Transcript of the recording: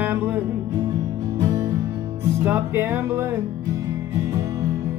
Gambling, stop gambling.